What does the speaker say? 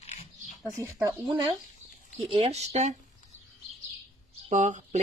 Dass ich da unten die ersten paar Blätter